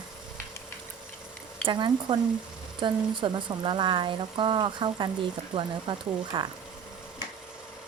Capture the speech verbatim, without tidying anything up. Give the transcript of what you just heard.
จากนั้นคนจนส่วนผสมละลายแล้วก็เข้ากันดีกับตัวเนื้อปลาทูค่ะ